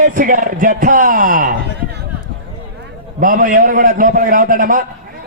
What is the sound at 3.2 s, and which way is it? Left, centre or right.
A man's voice, right.